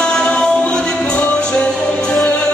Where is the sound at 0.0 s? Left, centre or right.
Left.